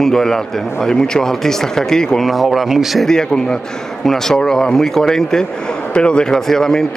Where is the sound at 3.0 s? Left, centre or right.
Centre.